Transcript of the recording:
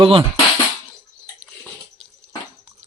बघून.